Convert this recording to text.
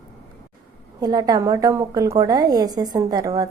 ఇలా టమాటో ముక్కలు కూడా వేసేసిన తర్వాత.